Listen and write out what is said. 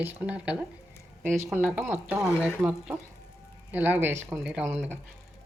వేసుకున్నారు కదా, వేసుకున్నాక మొత్తం ఆమ్లెట్ మొత్తం ఇలా వేసుకోండి రౌండ్గా.